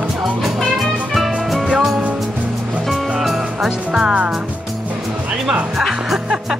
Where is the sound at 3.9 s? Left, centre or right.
Centre.